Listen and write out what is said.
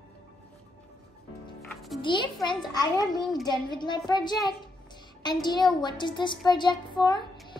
Dear friends, I have been done with my project. And do you know what is this project for?